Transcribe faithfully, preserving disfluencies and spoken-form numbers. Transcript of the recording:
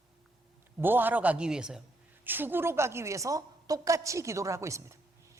뭐 하러 가기 위해서요? 죽으러 가기 위해서 똑같이 기도를 하고 있습니다.